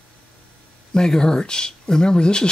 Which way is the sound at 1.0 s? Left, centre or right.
Centre.